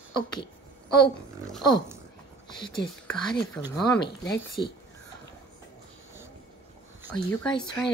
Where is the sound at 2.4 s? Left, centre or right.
Centre.